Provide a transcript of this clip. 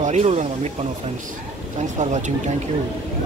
அரியலூரில் நம்ம மீட் பண்ணுவோம் friends. Thanks for வாட்சிங். Thank you.